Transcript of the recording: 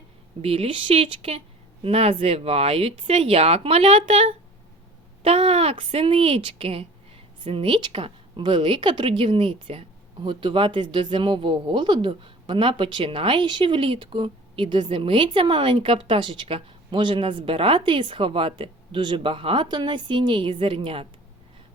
Білі щічки. Називаються як, малята? Так, синички. Синичка – велика трудівниця. Готуватись до зимового голоду вона починає ще влітку. І до зими ця маленька пташечка може назбирати і сховати дуже багато насіння і зернят.